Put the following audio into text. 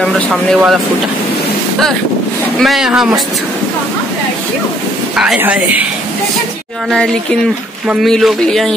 हमारा सामने वाला फूटा। मैं यहाँ मस्त आए हाय जाना है, लेकिन मम्मी लोग ले आई।